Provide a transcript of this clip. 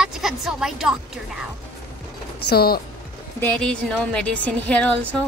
Have to consult my doctor now. So there is no medicine here also.